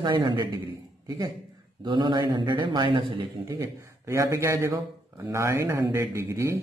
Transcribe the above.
900 degree, ठीक है, दोनों 900 है, माइनस है लेकिन, ठीक है। तो यहाँ पे क्या है देखो 900 डिग्री।